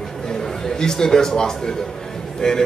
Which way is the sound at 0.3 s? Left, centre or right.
Centre.